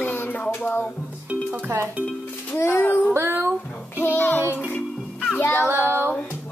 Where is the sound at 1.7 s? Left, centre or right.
Right.